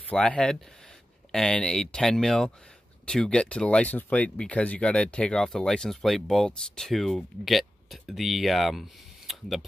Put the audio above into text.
Flathead and a 10 mil to get to the license plate, because you got to take off the license plate bolts to get the